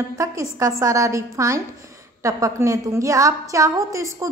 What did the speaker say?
तक इसका सारा रिफाइंड टपकने दूंगी। आप चाहो तो इसको